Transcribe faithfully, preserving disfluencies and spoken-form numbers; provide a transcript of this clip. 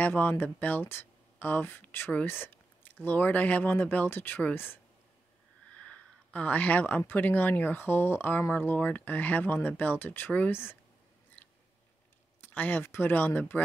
Have on the belt of truth. Lord, I have on the belt of truth. Uh, I have, I'm putting on your whole armor, Lord. I have on the belt of truth. I have put on the